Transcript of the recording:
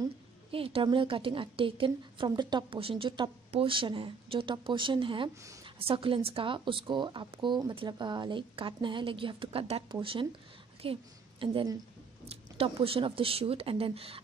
Okay, terminal cutting are taken from the top portion. जो top portion है succulents का, उसको आपको मतलब like काटना है, like you have to cut that portion, okay, and then top portion of the shoot, and then.